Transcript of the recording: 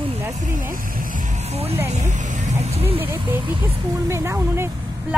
Nursery में फूल लेने। Actually मेरे बेबी के स्कूल में ना उन्होंने।